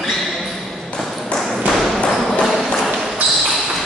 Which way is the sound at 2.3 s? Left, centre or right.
Centre.